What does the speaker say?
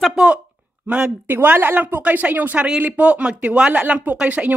Po, magtiwala lang po kayo sa inyong sarili po, magtiwala lang po kayo sa inyong